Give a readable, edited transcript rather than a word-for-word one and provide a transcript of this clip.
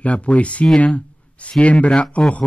La poesía siembra ojos.